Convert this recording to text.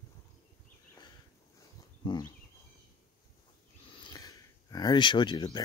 I already showed you the bear.